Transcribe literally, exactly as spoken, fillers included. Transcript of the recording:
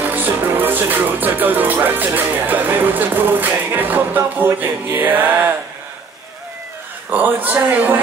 ฉันรู้ฉันรู้เธอก็รู้รักเธอเนี่ยแต่ไม่รู้จะพูดไงงั้นคงต้องพูดอย่างเงี้ย อดใจไว้。